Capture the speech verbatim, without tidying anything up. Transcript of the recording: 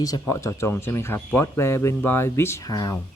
ที่เฉพาะเจาะจงใช่ไหมครับ what, where, when, why, which, how.